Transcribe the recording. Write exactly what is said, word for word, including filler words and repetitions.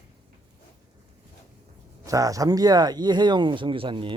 자, 잠비아 이혜영 선교사님.